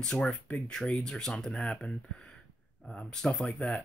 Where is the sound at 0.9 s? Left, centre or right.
Centre.